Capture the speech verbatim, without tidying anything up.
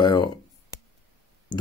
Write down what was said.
Evo.